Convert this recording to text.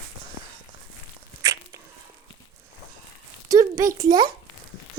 Dur bekle.